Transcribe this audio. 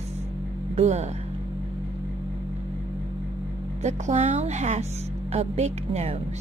Gl. The clown has a big nose.